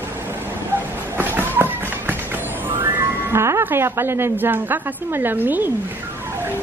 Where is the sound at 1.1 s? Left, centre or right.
Right.